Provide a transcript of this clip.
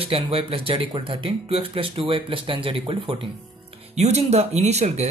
10y plus z equal to 13, 2x plus 2y plus 10z equal to 14. Using the initial guess,